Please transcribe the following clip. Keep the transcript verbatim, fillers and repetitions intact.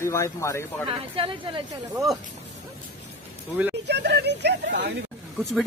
Wife मारेगी पकड़ के। हाँ चलो चलो चलो, नीचे उतरो नीचे उतरो। कुछ भी।